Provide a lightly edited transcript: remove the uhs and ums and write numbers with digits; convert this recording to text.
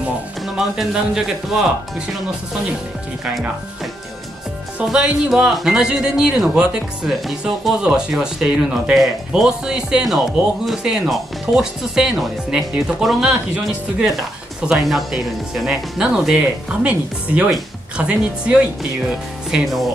も、このマウンテンダウンジャケットは後ろの裾にもね、切り替えが入っております。素材には70デニールのゴアテックス2層構造を使用しているので、防水性能、防風性能、透湿性能ですねっていうところが非常に優れた素材になっているんですよね。なので雨に強い、風に強いっていう性能。